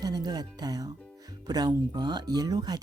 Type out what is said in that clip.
하는 것 같아요. 브라운과 옐로우.